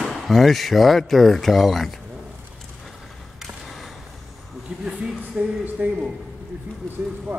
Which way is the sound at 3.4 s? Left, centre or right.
Centre.